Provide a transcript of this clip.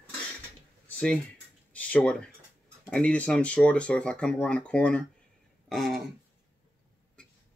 See, shorter. I needed something shorter so if I come around the corner,